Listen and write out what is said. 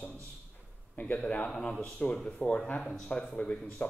And get that out and understood before it happens. Hopefully we can stop.